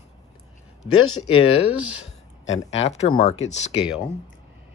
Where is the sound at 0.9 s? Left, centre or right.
Left.